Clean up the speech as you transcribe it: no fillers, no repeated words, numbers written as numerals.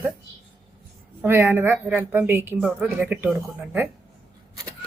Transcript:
അപ്പോൾ ഞാനിത് ഒരല്പം ബേക്കിംഗ് പൗഡർ ഇതിലേക്ക് ഇട്ട് കൊടുക്കുന്നുണ്ട്.